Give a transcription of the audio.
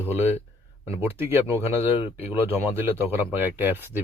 হলে মানে ভর্তি কি আপনি ওখানে যে এগুলো জমা দিলে তখন আপনাকে একটা অ্যাপস দিবে।